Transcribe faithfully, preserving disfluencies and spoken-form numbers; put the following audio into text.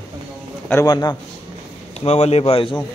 अरे वह ना मैं वो ले पाया हूँ।